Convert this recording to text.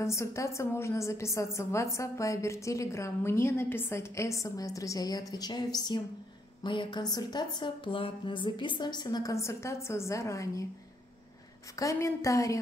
Консультацию можно записаться в WhatsApp, Viber, Telegram, мне написать SMS, друзья, я отвечаю всем. Моя консультация платная, записываемся на консультацию заранее. В комментариях.